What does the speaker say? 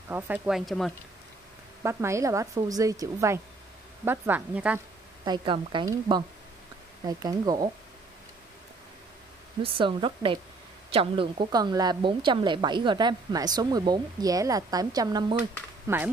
Có phát quang cho mình. Bát máy là bát Fuji chữ vàng. Bát vặn nha các anh. Tay cầm cán bần. Đây cán gỗ. Nước sơn rất đẹp. Trọng lượng của cần là 407 g, mã số 14, giá là 850. Mã.